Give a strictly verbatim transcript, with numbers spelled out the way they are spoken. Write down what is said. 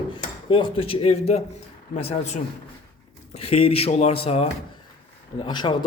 Və yaxud da ki, evdə məsəl üçün xeyir işi olarsa, yəni aşağıda.